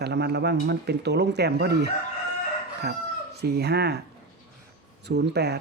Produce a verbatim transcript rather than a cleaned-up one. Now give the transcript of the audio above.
ระมัดระวังมันเป็นตัวลงแต้มพอดี ครับสี่ห้า ศูนย์แปด